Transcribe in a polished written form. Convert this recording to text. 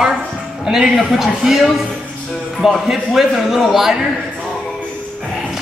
And then you're gonna put your heels about hip width or a little wider.